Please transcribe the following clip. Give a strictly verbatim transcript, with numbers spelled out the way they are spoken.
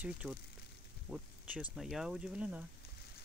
Цветет. Вот честно, я удивлена.